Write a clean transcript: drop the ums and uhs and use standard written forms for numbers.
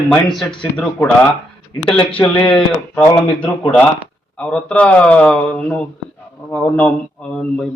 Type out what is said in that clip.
Mind sets ಇದ್ರೂ ಕೂಡ, intellectually problem ಇದ್ರೂ ಕೂಡ, ಅವ್ರ ಹತ್ರ ಅವ್ರನ್ನ.